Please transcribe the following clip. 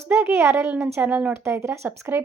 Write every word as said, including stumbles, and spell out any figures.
ಹೊಸದಾಗಿ ಯಾರೆಲ್ಲ ನನ್ನ ಚಾನಲ್ ನೋಡ್ತಾ ಇದ್ದೀರಾ, ಸಬ್ಸ್ಕ್ರೈಬ್.